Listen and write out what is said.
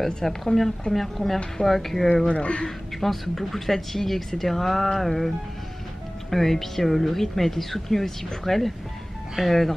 C'est la première fois que voilà, je pense beaucoup de fatigue, etc. Et puis le rythme a été soutenu aussi pour elle.